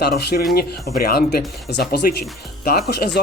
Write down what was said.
Та розширені варіанти запозичень. Також Езо.